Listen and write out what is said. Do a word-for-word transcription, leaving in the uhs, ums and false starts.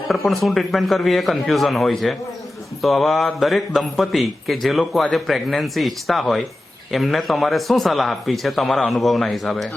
Doctor પણ શું treatment કરવી એ કન્ફ્યુઝન હોય છે. તો આવા દરેક દંપતી કે જે લોકો આજે પ્રેગ્નન્સી ઈચ્છતા હોય, એમને તમારે શું સલાહ આપવી છે તમારા અનુભવના હિસાબે?